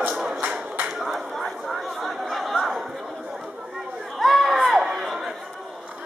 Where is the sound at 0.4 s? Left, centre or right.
Right.